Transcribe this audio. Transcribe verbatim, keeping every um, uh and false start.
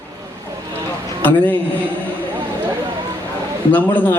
അങ്ങനെ നമ്മുടെ നാട്ടിൽ.